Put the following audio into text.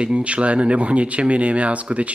Člen nebo něčem jiným. Já skutečně